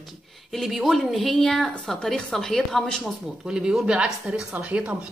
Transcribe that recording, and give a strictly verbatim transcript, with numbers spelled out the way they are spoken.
اللي بيقول ان هي تاريخ صلاحيتها مش مظبوط، واللي بيقول بالعكس تاريخ صلاحيتها.